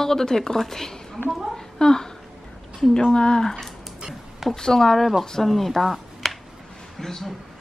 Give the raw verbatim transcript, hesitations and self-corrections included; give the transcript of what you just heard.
먹어도 될 것 같아. 안 먹어? 어. 순종아, 복숭아를 먹습니다. 그래서.